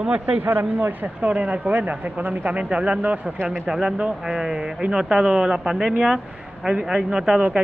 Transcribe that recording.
¿Cómo estáis ahora mismo el sector en Alcobendas, económicamente hablando, socialmente hablando? ¿Habéis notado la pandemia? ¿Habéis notado que